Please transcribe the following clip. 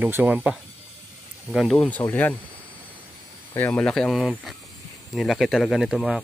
Dinugsungan pa hanggang doon sa ulihan. Kaya malaki ang nilaki talaga nito mga.